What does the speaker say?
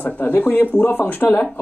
सकता है। देखो ये पूरा फंक्शनल है।